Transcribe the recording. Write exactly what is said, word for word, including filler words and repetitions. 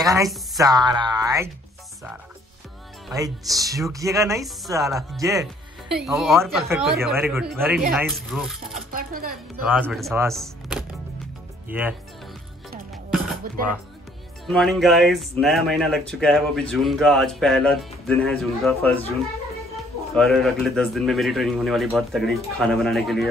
नहीं सारा सारा भाई झुकिएगा नहीं साला, ये अब और परफेक्ट हो गया। Very good, very nice bro. शाबाश बेटा शाबाश। ये वाह। Good morning guys, नया महीना लग चुका है, वो भी जून का। आज पहला दिन है जून का, फर्स्ट जून। और अगले दस दिन में मेरी ट्रेनिंग होने वाली बहुत तगड़ी खाना बनाने के लिए।